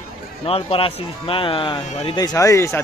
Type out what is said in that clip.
नवलपरासीमा भरिँदैछ है साथी।